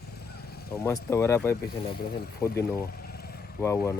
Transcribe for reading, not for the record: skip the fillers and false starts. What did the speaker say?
તો મસ્ત વરાપ આપી છે ને આપણે છે ને ફોદીનો વાવવાનો.